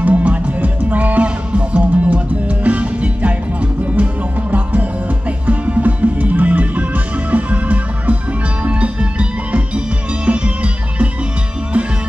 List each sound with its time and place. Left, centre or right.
0.0 s music: right